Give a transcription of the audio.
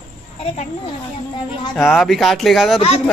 अरे काटना क्या होता है अभी हाथ। हाँ अभी काट लेगा ना तो फिर।